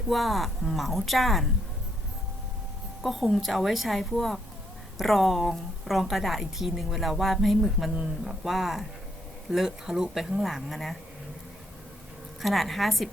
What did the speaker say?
ว่าเหมาจ้าน ก็คงจะเอาไว้ใช้พวก รองกระดาษอีกทีหนึ่งเวลาวาดไม่ให้หมึกมันแบบว่า เลอะทะลุไปข้างหลังอะนะ ขนาด 50